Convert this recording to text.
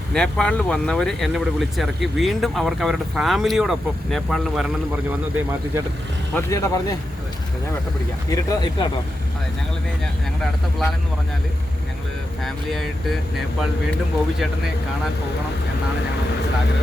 നേപ്പാളിൽ വന്നവർ എന്നെ ഇവിടെ വിളിച്ചിറക്കി വീണ്ടും അവർക്ക് അവരുടെ ഫാമിലിയോടൊപ്പം നേപ്പാളിൽ വരണമെന്ന് പറഞ്ഞ് വന്നു. ദേ മാത്യു ചേട്ടാ പറഞ്ഞേ, ഞാൻ വെട്ടം പിടിക്കാം. ഇരുട്ടാട്ടോ. അതെ, ഞങ്ങളിനി ഞങ്ങളുടെ അടുത്ത പ്ലാൻ എന്ന് പറഞ്ഞാൽ ഞങ്ങൾ ഫാമിലിയായിട്ട് നേപ്പാൾ വീണ്ടും ബോബി ചേട്ടനെ കാണാൻ പോകണം എന്നാണ് ഞങ്ങളുടെ മനസ്സിലാഗ്രഹം.